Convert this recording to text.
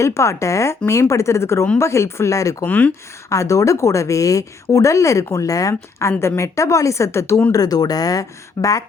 செயல்பாட்டை மேம்படுத்துறதுக்கு ரொம்ப ஹெல்ப்ஃபுல்லாக இருக்கும். அதோடு கூடவே உடலில் இருக்கும்ல அந்த மெட்டபாலிசத்தை தூண்டுறதோட.